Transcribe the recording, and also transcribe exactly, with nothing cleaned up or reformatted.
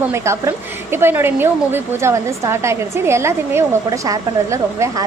பொம்மைக்கு அப்புறம் இப்போ என்னோட நியூ மூவி பூஜா வந்து ஸ்டார்ட் ஆகிடுச்சு. இது எல்லாத்தையுமே உங்க கூட ஷேர் பண்ணுறதுல ரொம்பவே ஹாப்பி.